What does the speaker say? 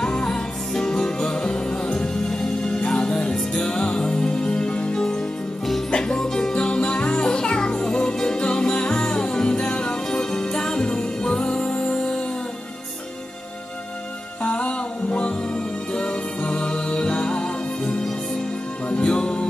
Simple, but now that it's done, I hope you don't mind, I hope you don't mind that I put down the words how wonderful life is while you're.